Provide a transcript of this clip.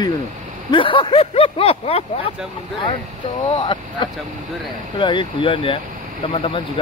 Raja mundur ya. Raja mundur ya. Lagi guyon ya. Teman-teman juga.